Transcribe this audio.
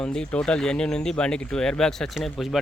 ఉంది. Total genuine ఉంది. బండికి 2 ఎయిర్ బ్యాగ్స్ వచ్చినాయి. పుష్.